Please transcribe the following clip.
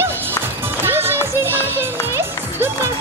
九州新幹線です。グッバイ。